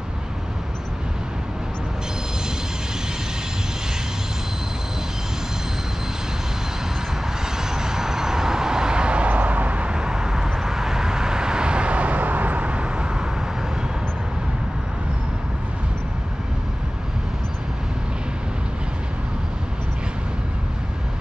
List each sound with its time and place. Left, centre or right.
7.5 s vehicle: centre; by 9.9 s right
9.9 s vehicle: centre